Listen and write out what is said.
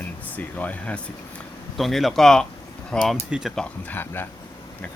450 ตรงนี้เราก็พร้อมที่จะตอบคำถามแล้ว